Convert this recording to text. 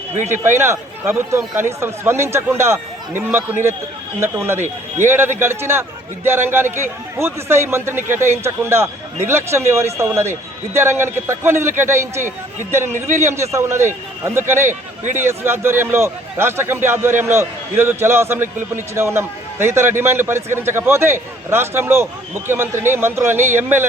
వీటిపైన ప్రభుత్వం కనీసం స్పందించకుండా నిమ్మకు నీరెత్తినట్టు ఉన్నది. ఏడాది గడిచిన విద్యారంగానికి పూర్తి స్థాయి మంత్రిని కేటాయించకుండా నిర్లక్ష్యం వ్యవహరిస్తూ ఉన్నది. విద్యారంగానికి తక్కువ నిధులు కేటాయించి విద్యను నిర్వీర్యం చేస్తూ ఉన్నది. అందుకనే పీడీఎస్యూ ఆధ్వర్యంలో, రాష్ట్ర కమిటీ ఆధ్వర్యంలో ఈరోజు చలో అసెంబ్లీకి పిలుపునిచ్చిన ఉన్నాం. తదితర డిమాండ్లు పరిష్కరించకపోతే రాష్ట్రంలో ముఖ్యమంత్రిని, మంత్రులని, ఎమ్మెల్యే.